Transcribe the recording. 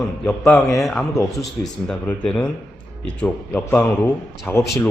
옆방에 아무도 없을 수도 있습니다. 그럴 때는 이쪽 옆방으로 작업실로.